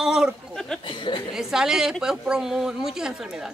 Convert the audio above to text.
Orco. Le sale después por muchas enfermedades.